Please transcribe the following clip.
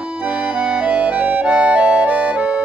(no speech)